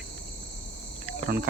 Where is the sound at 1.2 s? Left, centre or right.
Right.